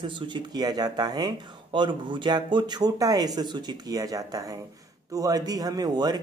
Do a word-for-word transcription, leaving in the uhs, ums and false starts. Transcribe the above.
से सूचित किया जाता है और भुजा को छोटा ए से सूचित किया जाता है। तो यदि हमें वर्ग।